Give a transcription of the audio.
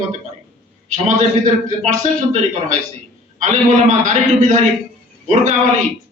হতে পারে। সমাজের ভিতরে পারসেপশন তৈরি করা হয়েছে, আলেম ওলামা, দাড়ি টুপিধারী, বোরকাওয়ালি।